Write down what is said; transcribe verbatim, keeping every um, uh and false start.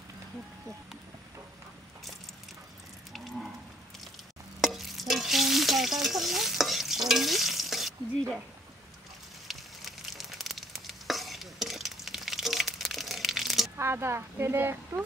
কোন সরকার জিরে, আদা তেলে একটু।